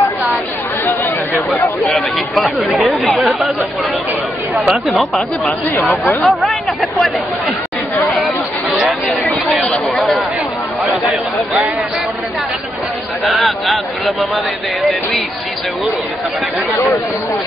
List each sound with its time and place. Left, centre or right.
2.0 s speech: centre
4.6 s speech: centre
6.2 s speech: centre
9.6 s chatter: centre
13.2 s speech: centre